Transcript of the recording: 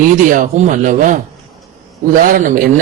நீதியாகும் அல்லவா? உதாரணம் என்ன?